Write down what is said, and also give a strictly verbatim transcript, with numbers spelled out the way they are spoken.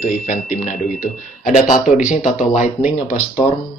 Itu event tim Nado gitu. Ada tato di sini, tato lightning apa storm.